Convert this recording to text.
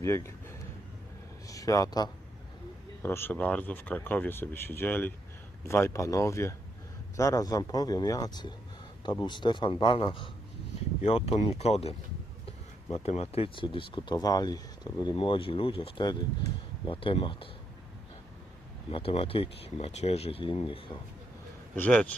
Bieg świata. Proszę bardzo, w Krakowie sobie siedzieli dwaj panowie. Zaraz wam powiem jacy. To był Stefan Banach i Oto Nikodem. Matematycy dyskutowali, to byli młodzi ludzie wtedy na temat matematyki, macierzy i innych rzeczy.